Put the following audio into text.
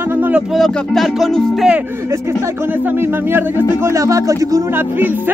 No lo puedo captar con usted. Es que está con esa misma mierda. Yo estoy con la vaca, yo con una Pilsen.